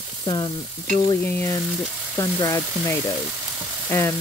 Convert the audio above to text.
some julienned sun-dried tomatoes. And